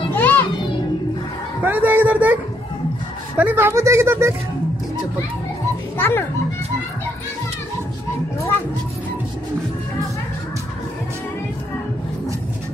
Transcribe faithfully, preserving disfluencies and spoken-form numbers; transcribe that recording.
तनी देख इधर देख, तनी बाबू देख इधर देख। चप्पल।